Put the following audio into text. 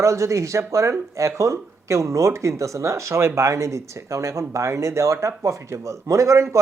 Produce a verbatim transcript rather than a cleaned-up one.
যদি হিসাব করেন, এখন কেউ নোট কিনতেছে না, সবাই বার্নে দিচ্ছে, কারণ এখন বার্নে দেওয়াটা প্রফিটেবল। মনে করেন।